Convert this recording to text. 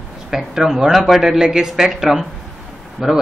Spectrum, વર્ણપટ એટલે કે spectrum, બરોબર.